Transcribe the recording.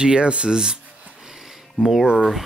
GS is more